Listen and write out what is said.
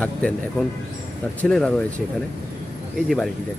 থাকতেন, এখন তার ছেলেরা রয়েছে এখানে। এই যে বাড়িটি।